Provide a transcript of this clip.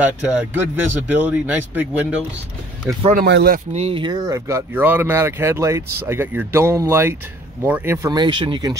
Got good visibility, nice big windows. In front of my left knee here, I've got your automatic headlights. I got your dome light. More information you can